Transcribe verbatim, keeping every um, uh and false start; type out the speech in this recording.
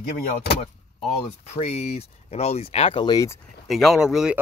Giving y'all too much, all this praise and all these accolades, and y'all don't really.